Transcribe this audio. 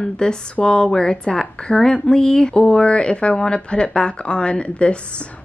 This wall where it's at currently, or if I want to put it back on this